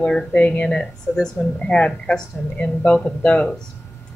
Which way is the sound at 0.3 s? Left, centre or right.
Left.